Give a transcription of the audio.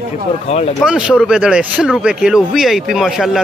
500 روپے دڑے، 100 روپے کلو، VIP ماشاءاللہ۔